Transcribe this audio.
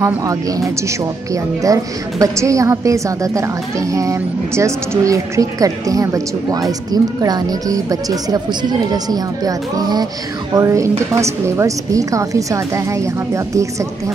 हम आ गए हैं जी शॉप के अंदर। बच्चे यहाँ पे ज़्यादातर आते हैं, जस्ट जो ये ट्रिक करते हैं बच्चों को आइसक्रीम पकड़ाने की, बच्चे सिर्फ उसी की वजह से यहाँ पे आते हैं। और इनके पास फ्लेवर्स भी काफ़ी ज़्यादा हैं, यहाँ पे आप देख सकते हैं।